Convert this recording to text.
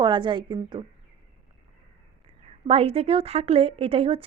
করা যায় কিন্তু। বাড়িতে কেউ থাকলে এটাই হচ্ছে।